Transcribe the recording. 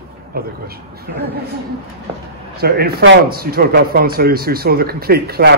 Other question. So in France, you talked about François, who saw the complete collapse.